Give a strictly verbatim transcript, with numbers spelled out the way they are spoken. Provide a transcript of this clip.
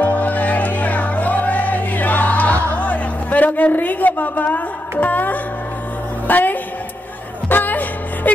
Pero qué rico, papá. Ah, ay, ay.